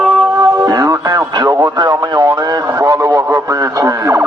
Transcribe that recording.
YouTube জগতে আমি অনেক ভালোবাসা পেয়েছি।